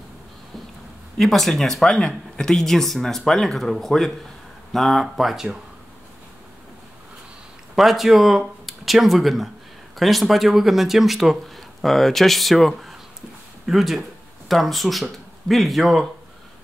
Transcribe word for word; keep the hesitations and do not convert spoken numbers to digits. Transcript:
И последняя спальня. Это единственная спальня, которая выходит на патио. Патио чем выгодно? Конечно, патио выгодно тем, что э, чаще всего люди там сушат белье.